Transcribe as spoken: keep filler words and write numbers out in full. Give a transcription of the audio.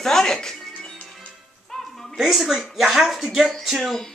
Pathetic. Basically, you have to get to